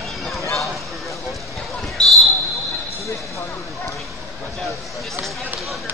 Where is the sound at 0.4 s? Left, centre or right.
Left.